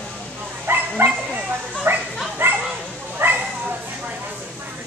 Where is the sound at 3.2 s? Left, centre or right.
Right.